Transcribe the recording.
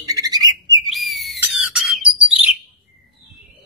(no speech)